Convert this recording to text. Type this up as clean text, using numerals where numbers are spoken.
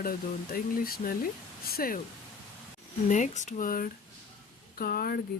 ಮಾಡೋದು ಅಂತ ಇಂಗ್ಲೀಷ್ನಲ್ಲಿ save. Next word ಕಾಡ್ಗಿಚ್ಚು.